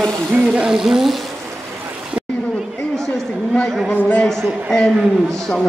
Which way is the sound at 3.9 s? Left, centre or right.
Left.